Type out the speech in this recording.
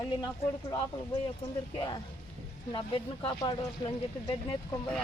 మళ్ళీ నా కొడుకు లోపలికి పోయే కొందరికి నా బిడ్డను కాపాడట్లు అని చెప్పి బిడ్డను ఎత్తుకొని పోయి.